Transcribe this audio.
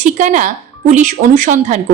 ঠিকানা পুলিশ অনুসন্ধান।